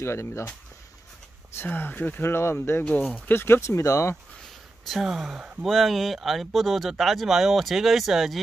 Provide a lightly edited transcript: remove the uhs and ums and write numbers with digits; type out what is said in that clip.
찍어야 됩니다. 자, 그렇게 흘러가면 되고 계속 겹칩니다. 자, 모양이 안 이뻐도 저 따지 마요. 제가 있어야지.